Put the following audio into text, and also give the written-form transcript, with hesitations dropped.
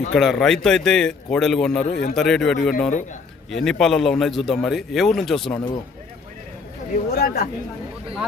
ఇక్కడ రైతు అయితే కోడెలు కొన్నారు. ఎంత రేటు పెట్టుకున్నారు, ఎన్ని పాలల్లో ఉన్నాయి చూద్దాం. మరి ఏ ఊరు నుంచి వస్తున్నావు నువ్వు?